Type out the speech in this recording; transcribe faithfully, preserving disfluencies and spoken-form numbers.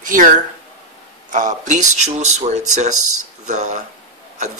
Here, uh, please choose where it says the